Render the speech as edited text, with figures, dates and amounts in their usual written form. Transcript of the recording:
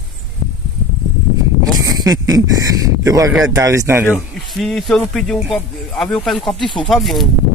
Eu vou acreditar isso, não. Se eu não pedir um copo, às vezes eu pego um copo de suco, sabe?